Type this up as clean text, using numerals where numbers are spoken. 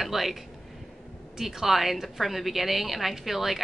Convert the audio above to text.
Like declined from the beginning, and I feel like